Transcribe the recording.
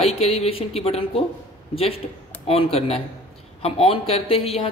आई calibration की button को just on करना है। हम ऑन करते ही यहाँ।